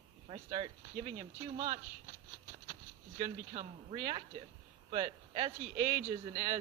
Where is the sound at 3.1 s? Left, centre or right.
Right.